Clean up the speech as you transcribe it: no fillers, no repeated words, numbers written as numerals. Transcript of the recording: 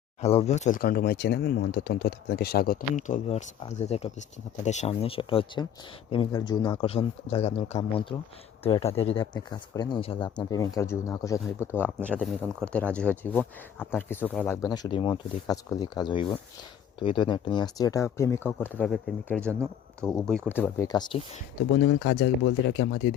Hello viewers, welcome to my channel মন্ত্রতন্ত্র, আপনাকে স্বাগতম। তো ভিউয়ার্স, আজ যে টপিকটি আপনাদের সামনে সেটা হচ্ছে প্রেমিকার যৌন আকর্ষণ জাগানোর কাম মন্ত্র। তো এটা দিয়ে যদি আপনি কাজ করেন, ইনশাআল্লাহ আপনার প্রেমিকার যৌন আকর্ষণ হইব। তো আপনার সাথে মিলন করতে রাজি হয়ে যাব, আপনার কিছু করা লাগবে না, শুধু এই মন্ত্র দিয়ে কাজ করলেই কাজ হইব। তো এই ধরনের একটা নিয়ে আসছি, এটা প্রেমিকাও করতে পারবে প্রেমিকের জন্য, তো উভয় করতে পারবে এই কাজটি। তো বন্ধুগণ, কাজ আগে বলতে রাখি, আমাদের।